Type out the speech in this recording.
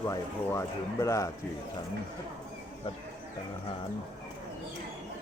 ไว้เพราะว่าถึงเวลาที่ฉัน ภัตตาหาร